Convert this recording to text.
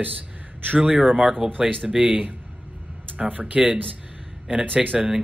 It's truly a remarkable place to be for kids, and it takes an